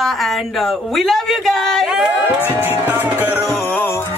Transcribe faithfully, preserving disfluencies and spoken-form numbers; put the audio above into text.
And we love you guys. जीता करो।